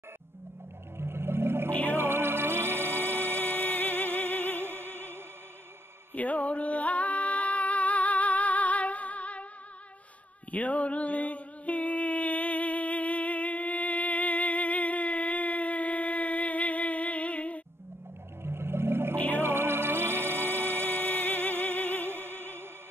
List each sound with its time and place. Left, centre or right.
0.9 s a sound: right
1.9 s music: right
3.8 s music: left
4.6 s music: right
6.1 s music: left
10.5 s a sound: left
18.4 s a sound: right
19.3 s music: right
21.3 s music: left
22.1 s music: right